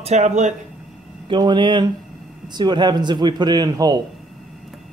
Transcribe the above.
Tablet going in. Let's see what happens if we put it in whole.